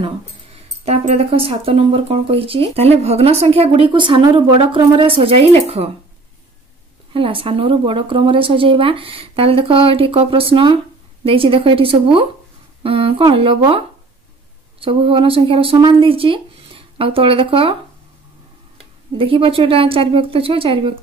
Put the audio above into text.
ତାପରେ ଦେଖ 7 ନମ୍ବର କଣ କହିଛି। ତାହେଲେ ଭଗ୍ନ ସଂଖ୍ୟା ଗୁଡ଼ିକୁ ସାନରୁ ବଡ଼ କ୍ରମରେ ସଜାଇ ଲେଖ। ହେଲା, ସାନରୁ ବଡ଼ କ୍ରମରେ ସଜାଇବା। ତାହେଲେ ଦେଖ ଏଠି କ ପ୍ରଶ୍ନ ଦେଇଛି। ଦେଖ ଏଠି ସବୁ କଣ ଲୋବ ସବୁ ଭଗ୍ନ ସଂଖ୍ୟାର ସମାନ ଦେଇଛି। ଆଉ ତଳେ ଦେଖ, ଦେଖିପାରୁଛ ଏଟା 4 ବିଭକ୍ତ 6, 4 ବିଭକ୍ତ।